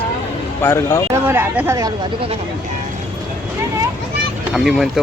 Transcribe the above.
पारगाव. बरोबर आहे, तसाच घालू का तुका? कसा? आम्ही म्हणतो.